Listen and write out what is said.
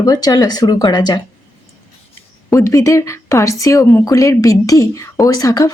চলো শুরু করা যাক। উদ্ভিদের পার্শ্বীয় মুকুলের বৃদ্ধি ও শাখা।